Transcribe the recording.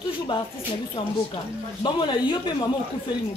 Toujours baartiste na biso ya mboka bamona yo mpe mama okufeli.